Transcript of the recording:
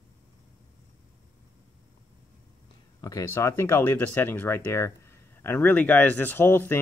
Okay, so I think I'll leave the settings right there. And really, guys, this whole thing